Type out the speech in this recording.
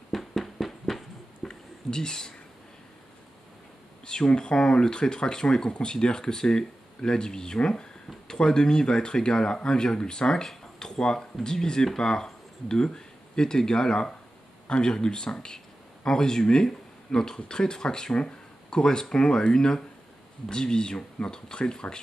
10. Si on prend le trait de fraction et qu'on considère que c'est la division, 3,5 va être égal à 1,5. 3 divisé par 2 est égal à 1,5. En résumé, notre trait de fraction correspond à une division. Notre trait de fraction.